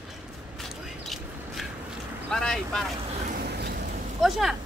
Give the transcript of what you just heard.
Para aí, para aí. Ô, Jean.